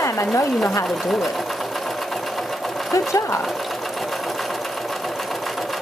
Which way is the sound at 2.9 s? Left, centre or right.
Left.